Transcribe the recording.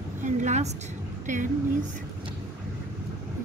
And last 10 is.